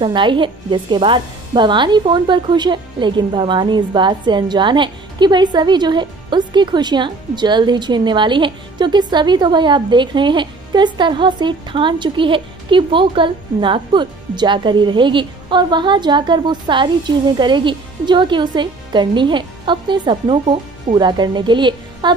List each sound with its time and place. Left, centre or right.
0.0 s speech: centre